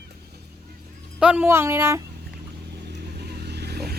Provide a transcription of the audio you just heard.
ต้นม่วงนี่นะ